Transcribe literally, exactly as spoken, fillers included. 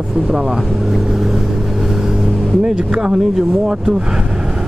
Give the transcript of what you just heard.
Fui pra lá. Nem de carro, nem de moto.